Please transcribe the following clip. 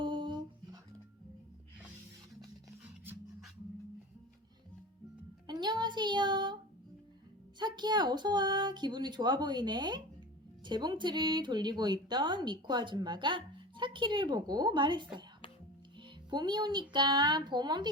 안녕하세요. 사키야, 어서와. 기분이 좋아 보이네. 재봉틀을 돌리고 있던 미코 아줌마가 사키를 보고 말했어요. 봄이 오니까 봄.